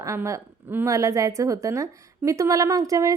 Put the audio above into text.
मला जायचं होतं ना. मी तुम्हाला मागच्या वेळेस.